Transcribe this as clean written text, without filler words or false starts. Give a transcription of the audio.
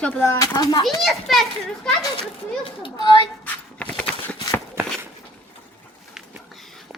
Денис перший розказує про свою собаку.